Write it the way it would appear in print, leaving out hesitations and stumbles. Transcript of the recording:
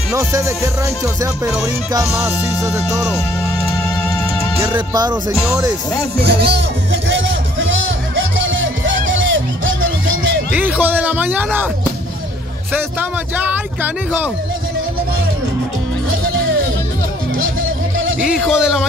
No sé de qué rancho sea, pero brinca macizo ese toro. Qué reparo, señores. ¡Hijo de la mañana! Se está manchando. ¡Ay, canijo! Hijo de la mañana.